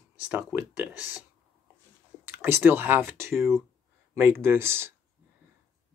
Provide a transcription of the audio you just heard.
Stuck with this. I still have to make this.